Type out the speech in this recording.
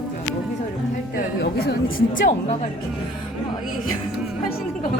여기서 이렇게 할 때하고 여기서는 진짜 엄마가 이렇게 막 하시는 거.